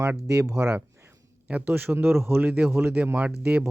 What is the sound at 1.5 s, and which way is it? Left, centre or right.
A man's voice, right.